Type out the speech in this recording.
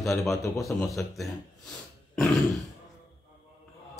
सारी बातों को समझ सकते हैं।